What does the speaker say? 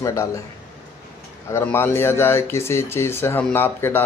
में डालें? अगर मान लिया जाए किसी चीज़ से हम नाप के डालें।